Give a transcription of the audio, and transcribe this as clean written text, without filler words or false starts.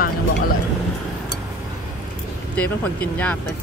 ยังบอกอร่อย เจ๊เป็นคนกินยากแต่